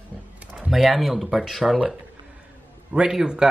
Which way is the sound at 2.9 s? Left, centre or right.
Right.